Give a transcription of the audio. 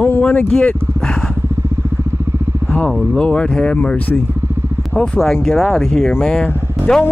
Want to get... Oh, Lord have mercy. Hopefully I can get out of here, man. Don't